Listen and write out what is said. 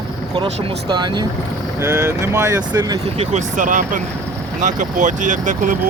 В хорошому стані. Немає сильних якихось царапин на капоті, як деколи буває.